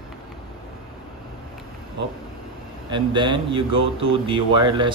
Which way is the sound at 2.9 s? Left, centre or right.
Centre.